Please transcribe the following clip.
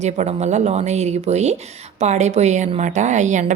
చేయడం వల్ల లోన ఇరిగిపోయి పాడైపోయాయి అనమాట. అవి ఎండ.